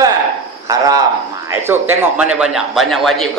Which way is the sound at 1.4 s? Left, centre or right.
Centre.